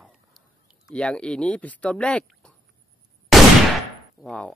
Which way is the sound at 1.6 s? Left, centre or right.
Left.